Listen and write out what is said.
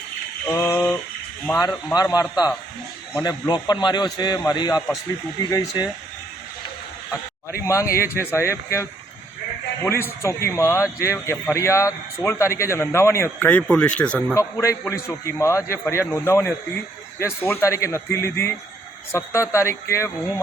માર માર મારતા મને બ્લોક પણ માર્યો છે. મારી આ પસલી તૂટી ગઈ છે. મારી માંગ એ છે સાહેબ કે પોલીસ ચોકીમાં જે ફરિયાદ 16 તારીખે જે નોંધાવવાની હતી. કઈ પોલીસ સ્ટેશનમાં? કપુરાઈ પોલીસ ચોકીમાં જે ફરિયાદ નોંધાવવાની હતી તે 16 તારીખે નથી લીધી. 17 તારીખે હું.